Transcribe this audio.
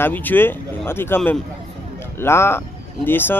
Abitye, men m antre kanmenm. La, m desann.